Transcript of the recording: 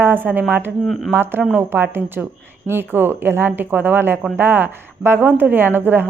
అని మాట మాత్రం నువ్వు పాటించు. నీకు ఎలాంటి కొదవ లేకుండా భగవంతుడి అనుగ్రహం.